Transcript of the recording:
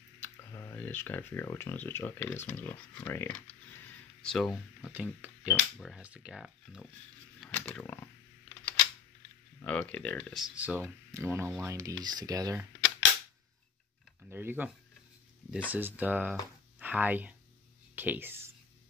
I just gotta figure out which one is which. Okay, this one's right here. So I think, yep, where it has the gap. Nope, I did it wrong. Okay, there it is. So you want to align these together, and there you go. This is the HiCase.